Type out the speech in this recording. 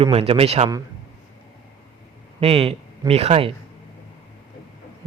ดูเหมือนจะไม่ช้ำ นี่มีไข้